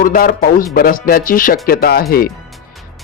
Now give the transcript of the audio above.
जोरदार पाऊस बरसण्याची शक्यता आहे.